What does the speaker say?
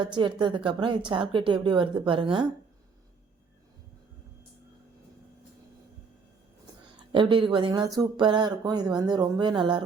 வச்சு எடுத்ததுக்கப்புறம் இது சாக்லேட் எப்படி வருது பாருங்கள். எப்படி இருக்குது பார்த்தீங்களா? சூப்பராக இருக்கும். இது வந்து ரொம்ப நல்லாயிருக்கும்.